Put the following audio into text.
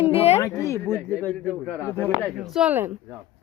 দিয়ে কি বুঝলি কই দেব। চলেন।